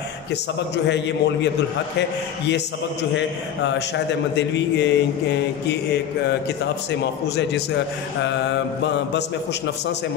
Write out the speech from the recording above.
कि सबक जो है ये मौलवी अब्दुल हक है। ये सबक जो है शाहिद अहमद देहलवी की एक किताब से माख़ूज़ है, जिस बज़्म खुश नफ्सा से।